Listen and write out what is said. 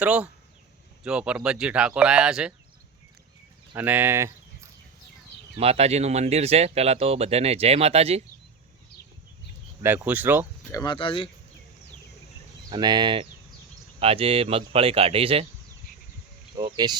મિત્રો, જો પરબતજી ઠાકોર આવ્યા છે અને માતાજીનું મંદિર છે. પહેલાં તો બધાને જય માતાજી, બધા ખુશ રહો. જય માતાજી. અને આજે મગફળી કાઢી છે તો કે.